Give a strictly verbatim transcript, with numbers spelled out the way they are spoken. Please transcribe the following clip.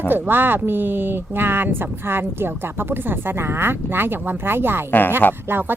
เกิดว่ามีงานสำคัญเกี่ยวกับพระพุทธศาสนานะอย่างวันพระใหญ่อย่างเงี้ย อ่าครับ เราก็